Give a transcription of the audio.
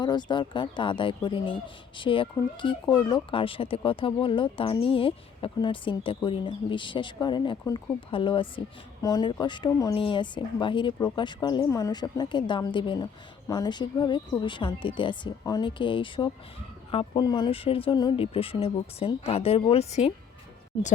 খরচ দরকার তা আদায় করে নেই। সে এখন কি করলো, কার সাথে কথা বললো তা নিয়ে এখন আর চিন্তা করি না। বিশ্বাস করেন, এখন খুব ভালো আছি। মনের কষ্ট মনেই আছে, বাহিরে প্রকাশ করলে মানুষ আপনাকে দাম দেবে না। মানসিকভাবে খুবই শান্তিতে আছি। অনেকে এইসব আপন মানুষের জন্য ডিপ্রেশনে ভুগছেন, তাদের বলছি।